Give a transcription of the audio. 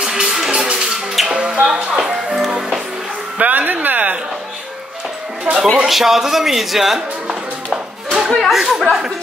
Beğendin mi? Baba kağıdı da mı yiyeceksin? Kafayı açma bıraktım.